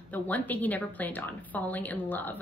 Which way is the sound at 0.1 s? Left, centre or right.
Centre.